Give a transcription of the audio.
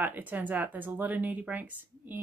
It turns out there's a lot of nudibranchs.